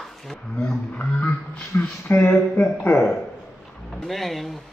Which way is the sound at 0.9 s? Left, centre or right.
Left.